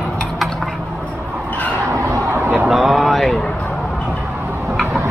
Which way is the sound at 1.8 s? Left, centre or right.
Right.